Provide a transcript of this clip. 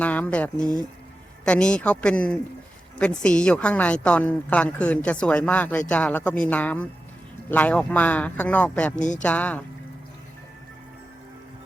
น้ำแบบนี้ แต่นี่เขาเป็นสีอยู่ข้างในตอนกลางคืนจะสวยมากเลยจ้า แล้วก็มีน้ำ ไหลออกมาข้างนอกแบบนี้จ้า